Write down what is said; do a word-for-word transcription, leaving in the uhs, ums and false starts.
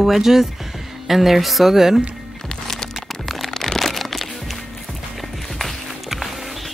Wedges, and they're so good.